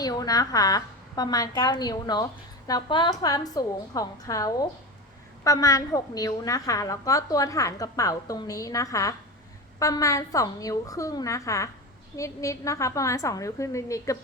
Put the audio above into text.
นิ้วนะคะ ประมาณ 9 นิ้วเนาะแล้วก็ความสูงของเขา ประมาณ 6 นิ้วนะคะ แล้วก็ตัวฐานกระเป๋าตรงนี้นะคะ ประมาณ 2 นิ้วครึ่งนะคะ นิดๆนะคะ ประมาณ 2 นิ้วครึ่งนิดๆเกือบ